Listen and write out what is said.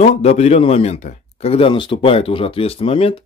Но до определенного момента, когда наступает уже ответственный момент,